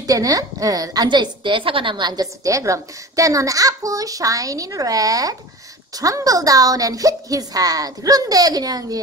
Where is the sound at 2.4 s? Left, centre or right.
Right.